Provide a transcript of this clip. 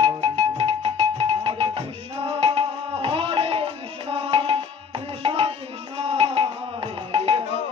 Hare. Hare Krishna Hare Krishna Krishna Krishna Hare.